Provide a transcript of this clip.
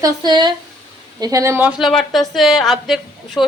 আছে এখানে মশলা বাটতেছে, অর্ধেক।